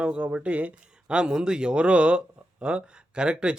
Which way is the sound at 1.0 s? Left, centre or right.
Right.